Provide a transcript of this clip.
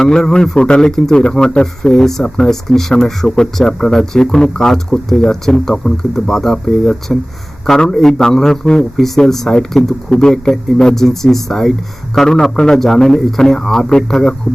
বাংলার ভূমি পোর্টালে কিন্তু এরকম একটা ফেস আপনার স্ক্রিনের সামনে শো করছে। আপনারা যে কোনো কাজ করতে যাচ্ছেন তখন কিন্তু বাধা পেয়ে যাচ্ছেন, কারণ এই বাংলার ভূমি অফিসিয়াল সাইট কিন্তু খুবই একটা ইমার্জেন্সি সাইট। কারণ আপনারা জানেন এখানে আপডেট থাকা খুবই